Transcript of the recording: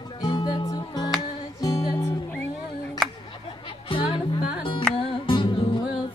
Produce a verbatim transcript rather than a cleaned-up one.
Is that too much? Is that too much? Trying to find love in the world.